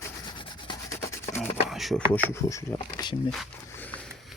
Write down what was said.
Allah, şöyle foşur foşur yaptık şimdi.